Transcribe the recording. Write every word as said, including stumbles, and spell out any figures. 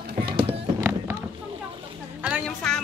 ឥឡូវខ្ញុំសា។